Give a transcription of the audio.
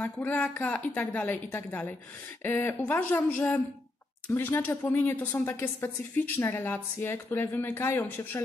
Znaku raka i tak dalej, i tak dalej. Uważam, że bliźniacze płomienie to są takie specyficzne relacje, które wymykają się